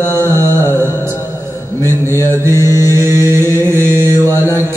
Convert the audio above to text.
من يدي ولك.